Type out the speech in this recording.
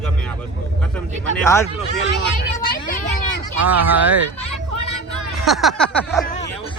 ગમે આ વસ્તુ, કસમથી મને એટલો ફેલ ન થાય. હા હા એ. એવું.